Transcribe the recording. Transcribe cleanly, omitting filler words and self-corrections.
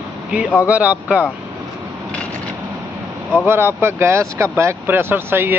कि अगर आपका गैस का बैक प्रेशर सही है।